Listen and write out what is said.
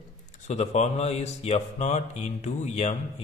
So the formula is F naught into M.